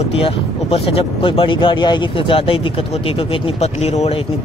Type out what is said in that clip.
होती है। ऊपर से जब कोई बड़ी गाड़ी आएगी फिर ज़्यादा ही दिक्कत होती है, क्योंकि इतनी पतली रोड है, इतनी।